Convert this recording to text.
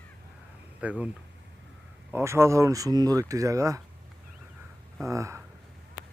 দেখুন, অসাধারণ সুন্দর একটি জায়গা।